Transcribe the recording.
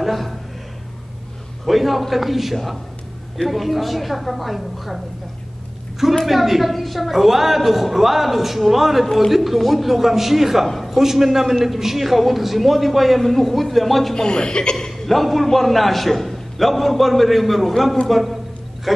ܐܠܗܐ. ܒܥܝܬ ܗܘܬ ܩܕܝܫܐ؟ ܡܟܠܝ ܡܫܝܚܐ ܩܡ ܥܝܢܘܟ ܚܕ. ܟܠ ܡܢܕܝ. ܥܒܕܘܟ، ܫܘܠܢ̈ܐ ܕܥܒܕܬ ܠܗܘܢ، ܥܒܕ ܠܗܘܢ ܩܐ ܡܫܝܚܐ. ܚܘܫ ܡܢܗ ܡܢ ܕܡܫܝܚܐ ܥܒܕ ܠܗ، ܙܐ ܡܘܕܝ ܒܥܐ ܡܢܘܟ ܥܒܕ ܠܗ، ܡܟܡܠ ܠܗ. ܠܐ ܢܦܘܠ ܒܬܪ ܐܢܫ̈ܐ، ܠܐ ܢܦܘܠ ܒܬܪ ܐܡܝܪܝ ܘܐܡܝܪܘܟ، ܠܐ ܢܦܘܠ ܒܬܪ. ܚܕ